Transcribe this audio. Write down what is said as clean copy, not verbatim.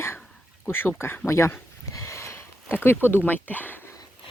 Кущовка моя. Так ви подумайте.